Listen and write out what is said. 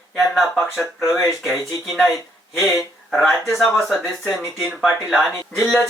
यांना पक्षात प्रवेश घ्यायची की नाहीत हे राज्यसभा सदस्य नितीन पाटील आणि जिल्ह्याचे.